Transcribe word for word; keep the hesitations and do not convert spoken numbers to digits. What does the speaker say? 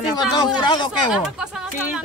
¿Todo jurado qué vos? Sí.